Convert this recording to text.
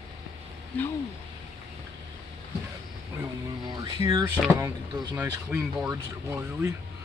No. We'll move over here so I don't get those nice clean boards oily.